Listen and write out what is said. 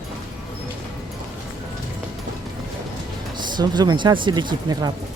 ศูนย์ประชุมแห่งชาติสิริกิติ์นะครับ